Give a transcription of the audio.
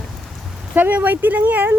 Sabi, whitey lang yan.